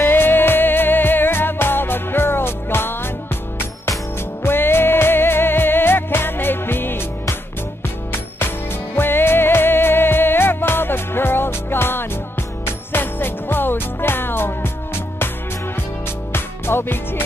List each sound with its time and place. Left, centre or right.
0.0 s music: left
4.4 s music: left
16.3 s music: left